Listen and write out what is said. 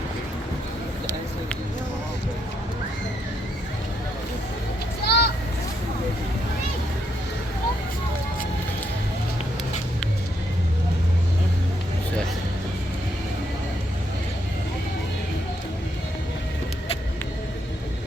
Güzel.